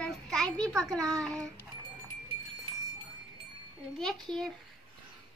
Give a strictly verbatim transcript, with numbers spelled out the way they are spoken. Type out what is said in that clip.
चाय भी पक रहा है, देखिए।